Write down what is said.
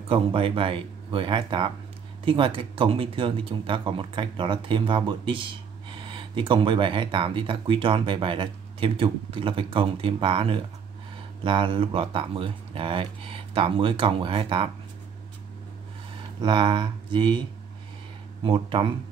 Cộng 77 với 28. Thì ngoài cách cộng bình thường thì chúng ta có một cách, đó là thêm vào bớt đi. Thì cộng 77 28 thì ta quy tròn 77 là thêm chục, tức là phải cộng thêm 3 nữa là lúc đó 80. Đấy, 80 cộng với 28 là gì? 100.